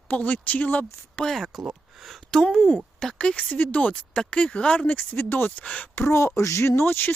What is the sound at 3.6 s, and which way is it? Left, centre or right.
Speech, left.